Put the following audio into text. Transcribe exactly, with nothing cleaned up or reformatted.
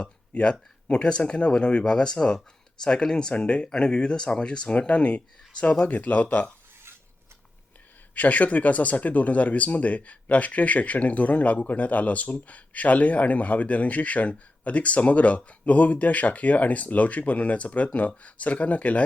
यात मोठ्या संख्येनं वनविभागासह सायकलिंग संडे आणि विविध सामाजिक संघटनांनी सहभाग घेतला होता. शाश्वत विकासासाठी दोन हजार वीसमध्ये राष्ट्रीय शैक्षणिक धोरण लागू करण्यात आलं असून शालेय आणि महाविद्यालयीन शिक्षण अधिक समग्र, बहुविद्याशाखीय आणि लवचिक बनवण्याचा प्रयत्न सरकारनं केला आहे.